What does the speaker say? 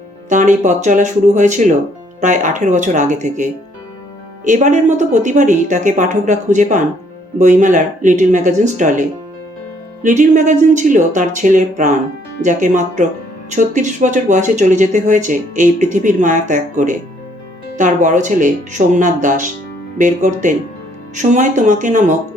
তাঁর এই পথ চলা শুরু হয়েছিল প্রায় 18 বছর আগে থেকে। এবারের মতো প্রতিবারই তাকে পাঠকরা খুঁজে পান বইমেলার লিটল ম্যাগাজিন স্টলে। লিটল ম্যাগাজিন ছিল তার ছেলের প্রাণ, যাকে মাত্র 36 বছর বয়সে চলে যেতে হয়েছে এই পৃথিবীর মায়া ত্যাগ করে। তার বড় ছেলে সোমনাথ দাস বের করতেন সময় তোমাকে নামক।